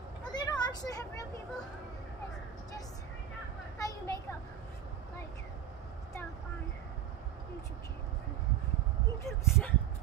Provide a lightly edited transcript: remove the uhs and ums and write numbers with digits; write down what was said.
But they don't actually have real people. It's just how you make up like stuff on YouTube channels. YouTube stuff.